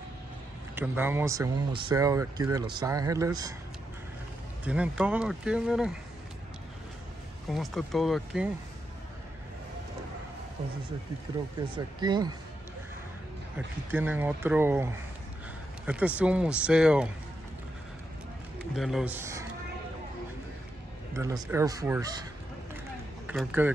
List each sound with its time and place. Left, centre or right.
0.7 s speech: centre
4.6 s speech: centre
7.4 s speech: centre
10.6 s speech: centre
13.9 s speech: centre
18.8 s speech: centre
21.2 s speech: centre
23.2 s speech: centre